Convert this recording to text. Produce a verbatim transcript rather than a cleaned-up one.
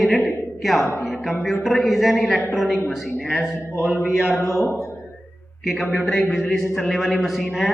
Unit क्या होती है? Computer is an electronic machine, as all we are know कि कंप्यूटर एक बिजली से चलने वाली मशीन है।